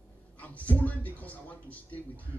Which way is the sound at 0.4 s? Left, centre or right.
Centre.